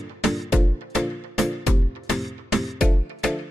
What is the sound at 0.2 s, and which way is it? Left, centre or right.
Music, centre.